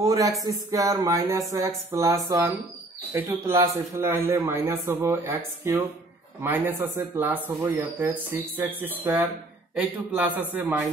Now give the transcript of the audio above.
4x square minus x plus 1, এইটো plus এইফালে আহিলে মাইনাছ হ'ব, x cube, minus আছে প্লাছ হ'ব, ইয়াতে 6x square, এইটো প্লাছ আছে।